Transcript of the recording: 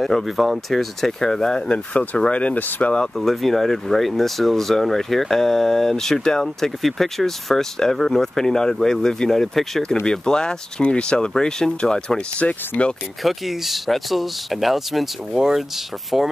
There will be volunteers to take care of that, and then filter right in to spell out the Live United right in this little zone right here. And shoot down, take a few pictures. First ever North Penn United Way Live United picture. It's gonna be a blast. Community celebration, July 26th. Milk and cookies, pretzels, announcements, awards, performances.